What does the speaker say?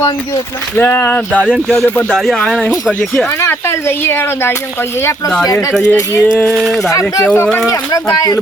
આમ ગયો એટલે. એટલે દારિયાને કહેવા દે, પણ દારિયા આયા નહીં, શું કરીએ કે? અને અત્યારે જઈએ હેડો, દાડીઓ કહીએ આપણો શેડ જ દારિયાને કહીએ છીએ, દારિયા કેવું આપણો છોકરાને હમણાં ગાય. પેલું.